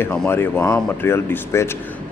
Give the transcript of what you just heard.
हमारे वहाँ material dispatch.